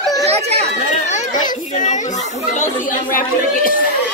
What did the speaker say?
He didn't open up. Josie unwrapped her gift.